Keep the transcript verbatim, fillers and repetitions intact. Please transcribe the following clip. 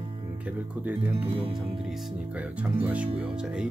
음, 개별 코드에 대한 동영상들이 있으니까요. 참고하시고요. 자, A.